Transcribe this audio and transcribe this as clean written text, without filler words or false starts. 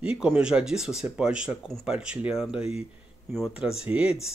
E como eu já disse, você pode estar compartilhando aí em outras redes.